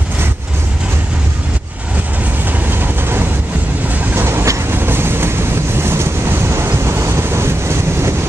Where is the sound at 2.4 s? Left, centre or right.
Right.